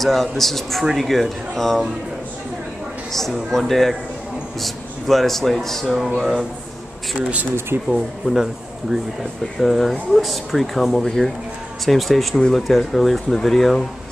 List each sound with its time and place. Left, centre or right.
0.0 s speech: centre
3.1 s speech: centre
5.9 s speech: centre
7.2 s speech: right
7.9 s speech: centre